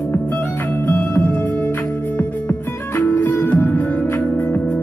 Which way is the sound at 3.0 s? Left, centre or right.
Left.